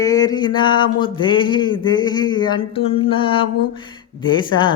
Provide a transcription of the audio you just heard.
చేరినాము, దేహి దేహి అంటున్నాము దేశ.